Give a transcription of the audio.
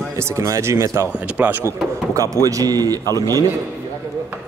Esse aqui não é de metal, é de plástico. O capô é de alumínio.